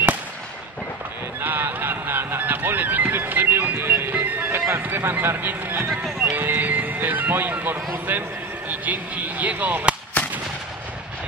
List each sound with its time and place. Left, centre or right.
1.4 s a sound: right
5.9 s music: centre
6.3 s speech: right